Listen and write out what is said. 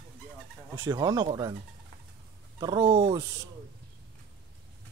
Isih ono kok, Ren. Terus.